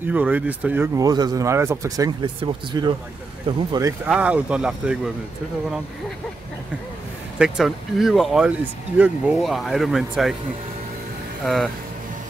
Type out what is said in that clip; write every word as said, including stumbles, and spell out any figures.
Überall ist da irgendwas, also normalerweise habt ihr gesehen, letzte Woche das Video, der Hund verreckt, ah, und dann läuft er irgendwo mit dem Telefon an. Seht ihr, und überall ist irgendwo ein Ironman-Zeichen. Äh,